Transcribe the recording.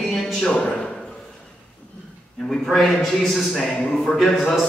Children. And we pray in Jesus' name, who forgives us.